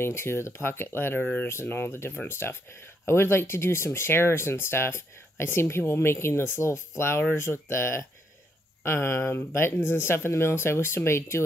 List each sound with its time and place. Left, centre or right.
0.0 s speech: left
1.2 s speech: left
1.5 s speech: left